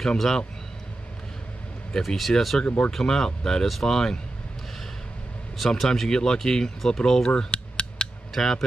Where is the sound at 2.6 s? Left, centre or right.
Left.